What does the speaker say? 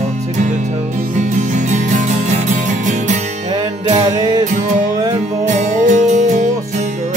Tickle her toes. And Daddy's rolling more cigarettes.